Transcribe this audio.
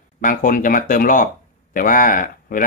บางคนจะมาเติมรอบ แต่ว่าเวลา